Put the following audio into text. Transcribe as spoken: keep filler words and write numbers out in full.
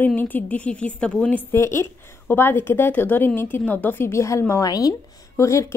ان انت تضيفي فيه الصابون السائل، وبعد كده تقدري ان انت تنضفي بيها المواعين. وغير كده.